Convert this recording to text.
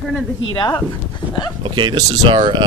Turning the heat up. Okay, this is our